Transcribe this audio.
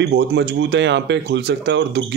बहुत मजबूत है, यहाँ पे खुल सकता है और दुग्गी।